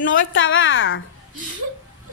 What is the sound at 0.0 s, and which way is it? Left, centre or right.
A woman's voice, left.